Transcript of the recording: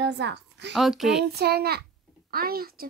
Goes off. Okay. When you turn it on, you have to.